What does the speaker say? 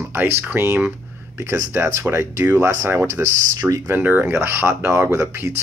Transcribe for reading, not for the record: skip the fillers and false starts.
Ice cream, because that's what I do. Last night I went to the street vendor and got a hot dog with a pizza.